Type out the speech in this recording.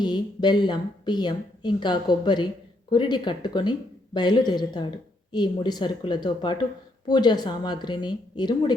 బెల్లం, బియ్యం ఇంకా కొబ్బరి కురిడి కట్టుకొని బయలుదేరుతాడు. ఈ ముడి సరుకులతో పాటు పూజా సామాగ్రిని ఇరుముడి.